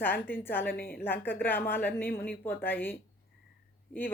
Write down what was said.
శాంతించాలని, లంక గ్రామాలన్నీ మునిగిపోతాయి. ఈ